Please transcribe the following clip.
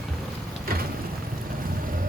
(no speech)